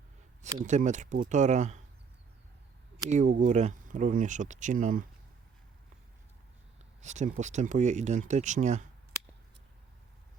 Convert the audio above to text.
Centymetr półtora i u góry również odcinam. Z tym postępuję identycznie.